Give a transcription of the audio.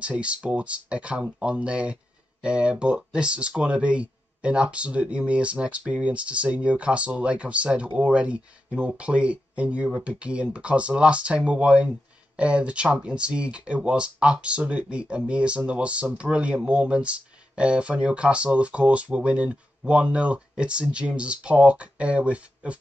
Sports account on there. But this is going to be an absolutely amazing experience to see Newcastle, like I've said already, you know, play in Europe again, because the last time we were in the Champions League, it was absolutely amazing. There was some brilliant moments for Newcastle. Of course, we're winning 1-0 at St James's Park with, of